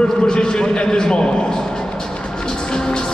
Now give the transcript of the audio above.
Position at this moment.